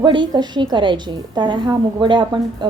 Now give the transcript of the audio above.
मुगवडी कशी करायची? तर हा मुगवड्या आपण.